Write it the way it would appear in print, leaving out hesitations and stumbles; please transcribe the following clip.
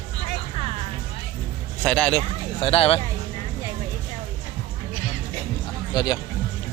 ใช่ค่ะ ใส่ได้หรือใส่ได้ไหม ใหญ่อยู่นะ ใหญ่กว่า XL อีก ตัวเดียว